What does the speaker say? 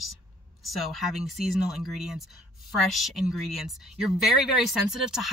So having seasonal ingredients, fresh ingredients, you're very, very sensitive to